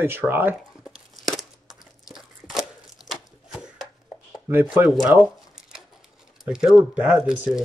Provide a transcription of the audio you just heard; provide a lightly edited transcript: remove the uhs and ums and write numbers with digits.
They try? And they play well? Like, they were bad this year.